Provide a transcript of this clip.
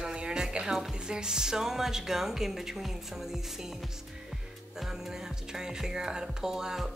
On the internet can help, is there's so much gunk in between some of these seams that I'm gonna have to try and figure out how to pull out.